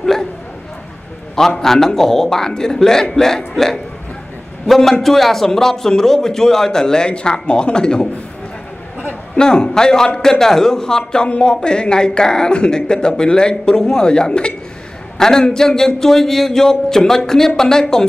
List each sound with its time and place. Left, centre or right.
0.0 s a sound: centre
1.6 s a man's voice: centre
9.3 s speech: centre